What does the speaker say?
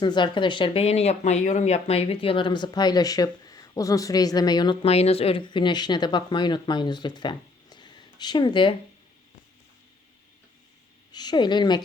Arkadaşlar, beğeni yapmayı, yorum yapmayı, videolarımızı paylaşıp uzun süre izlemeyi unutmayınız. Örgü güneşine de bakmayı unutmayınız lütfen. Şimdi şöyle ilmek.